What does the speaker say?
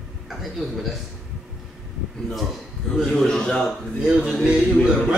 I think it was with us. No, it was just y'all. It was just me and you. We were.